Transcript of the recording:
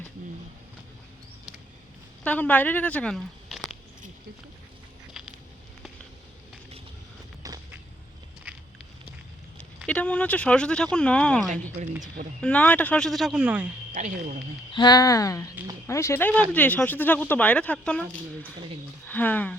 তা এখন বাইরে রেখেছে কেন? এটা মনে হচ্ছে সরস্বতী ঠাকুর নয়। না, এটা সরস্বতী ঠাকুর নয়। হ্যাঁ, আমি সেটাই ভাবছি, সরস্বতী ঠাকুর তো বাইরে থাকতো না। হ্যাঁ।